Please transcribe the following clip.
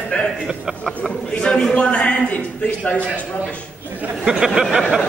Left-handed. He's only one-handed. These days, that's rubbish.